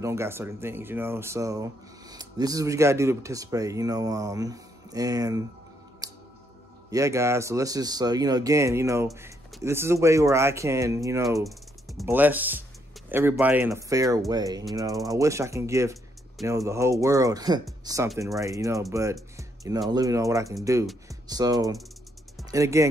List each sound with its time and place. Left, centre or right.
0.0 s speech: centre
6.0 s music: centre
6.9 s speech: centre
11.4 s speech: centre
19.3 s music: centre
19.9 s speech: centre